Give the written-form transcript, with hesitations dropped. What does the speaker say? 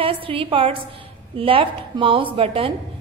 Has three parts: left mouse button,